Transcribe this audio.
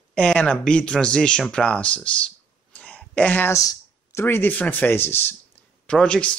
and a B transition process. It has three different phases: project